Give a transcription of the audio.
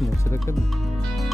Motorcycle.